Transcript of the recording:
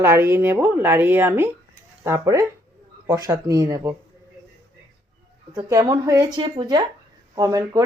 লাড়িয়ে নেব, লাড়িয়ে আমি তারপরে প্রসাদ নিয়ে নেব। তো কেমন হয়েছে পূজা কমেন্ট করে।